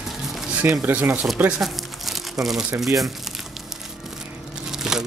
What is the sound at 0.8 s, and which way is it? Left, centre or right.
Speech, centre.